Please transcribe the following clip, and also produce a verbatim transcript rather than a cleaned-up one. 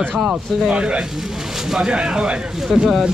超好吃的。这个。